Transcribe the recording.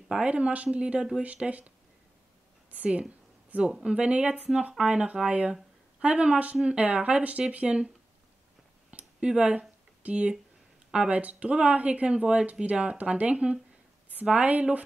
Beide Maschenglieder durchstecht, 10. So, und wenn ihr jetzt noch eine Reihe halbe Maschen, halbe Stäbchen über die Arbeit drüber häkeln wollt, wieder dran denken, 2